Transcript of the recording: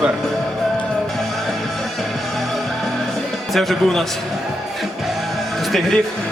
Це вже був у нас пустий гриф.